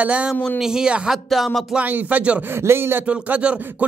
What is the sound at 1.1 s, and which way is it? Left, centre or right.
Music, centre.